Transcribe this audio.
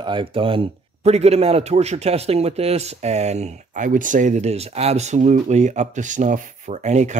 I've done pretty good amount of torture testing with this, and I would say that it is absolutely up to snuff for any kind.